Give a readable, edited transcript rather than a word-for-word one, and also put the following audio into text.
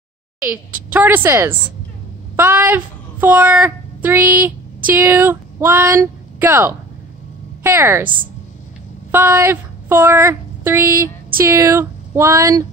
Tortoises. 5, 4, 3, 2, 1, go. Hares. 5, 4, 3, 2, 1.